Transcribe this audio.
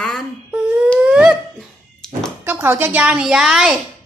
าน ปื๊ด กับข้าวจักอย่างนี่ยาย